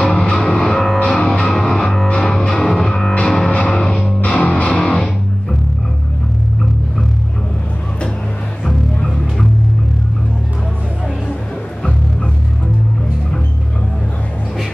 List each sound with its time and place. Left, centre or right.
0.0 s music: left
0.3 s music: centre
1.1 s music: centre
4.2 s music: left